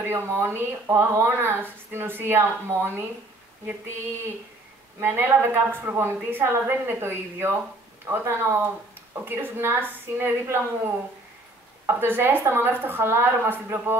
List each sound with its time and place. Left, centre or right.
0.0 s speech: right
5.0 s speech: right